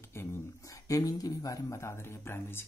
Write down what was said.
Amine. Amine के भी बारे में बता दे रहे हैं प्राइमरी।